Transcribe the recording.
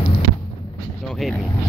Don't hit me.